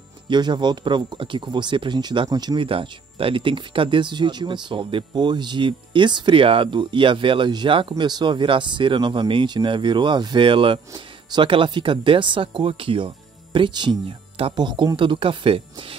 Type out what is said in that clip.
E eu já volto aqui com você pra gente dar continuidade, tá? Ele tem que ficar desse jeitinho, pessoal. Depois de esfriado e a vela já começou a virar cera novamente, né? Virou a vela. Só que ela fica dessa cor aqui, ó, pretinha, tá? Por conta do café.